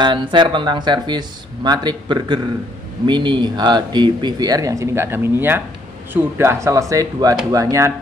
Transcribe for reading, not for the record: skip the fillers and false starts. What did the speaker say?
Dan share tentang servis Matrix Burger Mini HD PVR yang sini nggak ada mininya, sudah selesai dua-duanya.